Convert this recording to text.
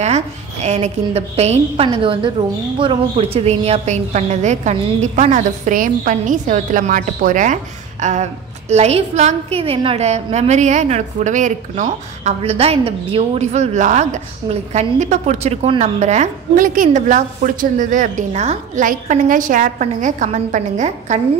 எனக்கு இந்த பெயிண்ட் பண்ணது வந்து ரொம்ப ரொம்ப பிடிச்சது. இனியா பெயிண்ட் பண்ணது. கண்டிப்பாக நான் அதை ஃப்ரேம் பண்ணி செவத்தில் மாட்ட போகிறேன். லைஃப் லாங்க்கு இது என்னோடய மெமரியாக என்னோடய கூடவே இருக்கணும். அவ்வளோதான் இந்த பியூட்டிஃபுல் vlog. உங்களுக்கு கண்டிப்பாக பிடிச்சிருக்கும்னு நம்புகிறேன். உங்களுக்கு இந்த vlog பிடிச்சிருந்தது அப்படின்னா லைக் பண்ணுங்கள், ஷேர் பண்ணுங்கள், கமெண்ட் பண்ணுங்கள்.